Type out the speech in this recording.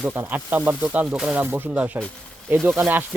দোকান, 8 নম্বর দোকান, দোকানের নাম বসুন্ধরা শাড়ি। এই দোকানে আসলে।